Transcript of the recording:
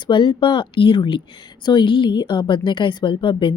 ಸ್ವಲ್ಪ ಈರುಳ್ಳಿ. ಸೊ ಇಲ್ಲಿ ಬದನೆಕಾಯಿ ಸ್ವಲ್ಪ.